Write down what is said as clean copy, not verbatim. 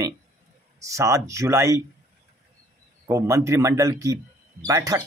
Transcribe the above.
7 जुलाई को मंत्रिमंडल की बैठक।